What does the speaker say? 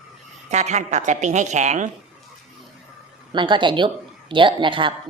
ถ้าท่านปรับสปริงให้แข็ง มันก็จะยุบเยอะนะครับ